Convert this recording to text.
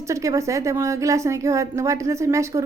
चटके बसाय, त्यामुळे गिलासाने किंवा वाटीनेच मॅश करून.